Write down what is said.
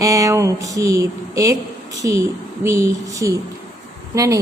L ขีด X ขีด V ขีด นั่นเอง